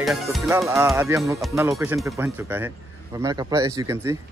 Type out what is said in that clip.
तो फिलहाल अभी हम लोग अपना लोकेशन पे पहुंच चुका है और मेरा कपड़ा as you can see.